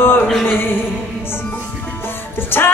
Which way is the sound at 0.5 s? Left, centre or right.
Left.